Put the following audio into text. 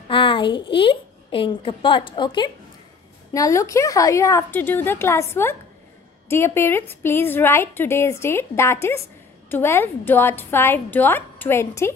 I E, ink pot. Okay. Now look here how you have to do the classwork. Dear parents, please write today's date, that is 12.5.20.